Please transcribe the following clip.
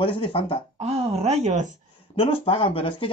Puede ser de Fanta. ¡Oh, rayos! No nos pagan, pero es que ya.